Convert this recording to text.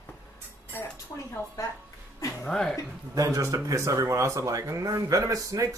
I got 20 health back. All right. Then just to piss everyone else, I'm like, and then venomous snakes.